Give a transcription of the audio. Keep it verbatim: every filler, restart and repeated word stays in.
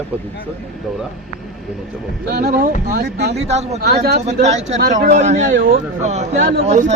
पद्धतीचा दौरा घेण्याच्या बाबत. नाना भाऊ, आज दिल्लीत आज आज आप इधर वकिलांसोबत काय चर्चा होणार मार्केटवाड़ी में आए हो, क्या लोगों की?